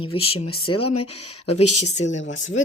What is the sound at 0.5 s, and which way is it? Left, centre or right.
Speech, left.